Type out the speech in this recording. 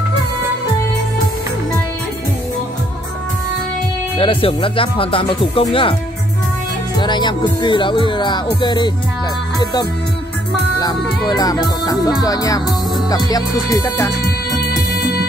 Đây là xưởng lắp ráp hoàn toàn bằng thủ công nhá. Nên anh em cực kỳ là ok đi, yên tâm. Làm chúng tôi làm một sản xuất cho anh em những cặp tép cực kỳ chắc chắn.